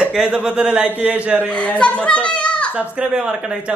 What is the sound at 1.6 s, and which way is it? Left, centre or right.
A child's voice, centre.